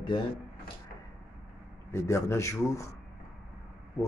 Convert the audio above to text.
Les derniers jours.